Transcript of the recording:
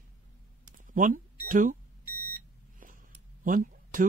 1, 2, 1, 2.